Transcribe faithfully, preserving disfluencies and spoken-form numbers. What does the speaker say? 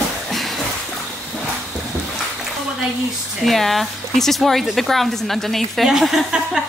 Not what they're used to. Yeah, he's just worried that the ground isn't underneath him. Yeah.